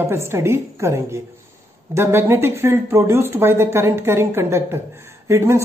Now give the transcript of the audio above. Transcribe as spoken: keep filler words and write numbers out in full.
पे study करेंगे। The magnetic field produced by the current carrying conductor, it means.